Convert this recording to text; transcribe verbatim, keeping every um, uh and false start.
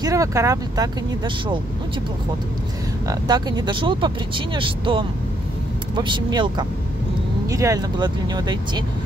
Кирова корабль так и не дошел, ну, теплоход. Так и не дошел по причине, что, в общем, мелко. Нереально было для него дойти.